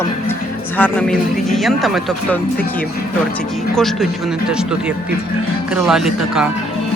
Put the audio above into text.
З гарними інгредієнтами, тобто такі тортики. І коштують вони теж тут як пів крила літака.